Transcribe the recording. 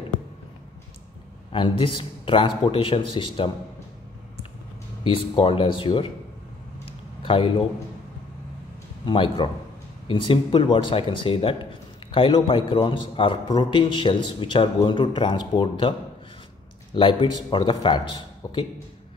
And this transportation system is called as your chylomicron. In simple words, I can say that chylomicrons are protein shells which are going to transport the lipids or the fats. Okay.